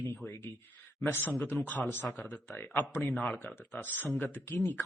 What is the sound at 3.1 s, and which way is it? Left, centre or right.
Speech, centre.